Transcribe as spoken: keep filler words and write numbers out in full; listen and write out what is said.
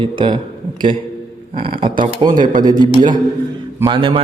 Kita okey. Ha, ataupun daripada D B lah. Mana-mana.